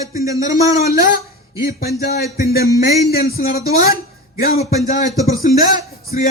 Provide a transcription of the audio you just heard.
നിർമ്മാണമല്ല, ഈ പഞ്ചായത്തിന്റെ മെയിന്റനൻസ് നടത്തുവാൻ ഗ്രാമപഞ്ചായത്ത് പ്രസിഡന്റ് ശ്രീ.